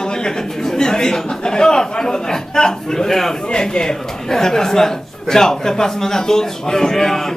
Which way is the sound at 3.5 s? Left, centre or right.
Left.